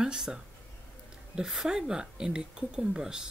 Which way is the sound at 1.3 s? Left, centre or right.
Centre.